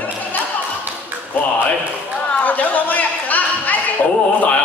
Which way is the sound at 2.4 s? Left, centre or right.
Left.